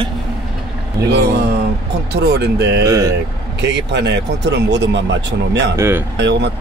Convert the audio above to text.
이거는 컨트롤인데 계기판에 컨트롤 모드만 맞춰놓으면 요거만.